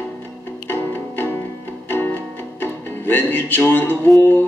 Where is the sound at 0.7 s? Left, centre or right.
Left.